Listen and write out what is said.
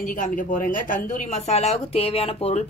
செஞ்சு காமிக்க போறேங்க. தந்தூரி மசாலாவுக்கு தேவையான பொருள்.